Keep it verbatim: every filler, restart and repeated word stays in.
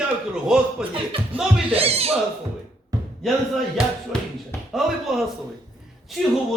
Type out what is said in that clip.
Я кажу: "Господі, новий день, благослови". Я не знаю, як, що інше, але благослови. Чи говорити?